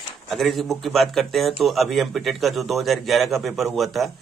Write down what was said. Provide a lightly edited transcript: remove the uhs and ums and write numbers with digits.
अगर इस बुक की बात करते हैं तो अभी एमपीटेट का जो 2011 का पेपर हुआ था।